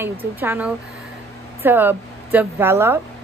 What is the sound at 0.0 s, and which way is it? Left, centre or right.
A woman's voice, centre.